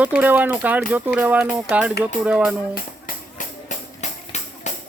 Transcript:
જોતું રહેવાનું, કાર્ડ જોતું રહેવાનું, કાર્ડ જોતું રહેવાનું.